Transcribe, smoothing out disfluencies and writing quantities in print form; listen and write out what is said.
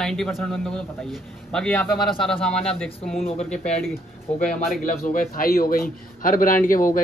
90% बंदों को तो पता ही है। बाकी यहाँ पे हमारा सारा सामान है, आप देख सकते हो, मून वॉकर के पैड हो गए, हमारे ग्लव्स हो गए, थाई हो गई, हर ब्रांड के वो हो गए।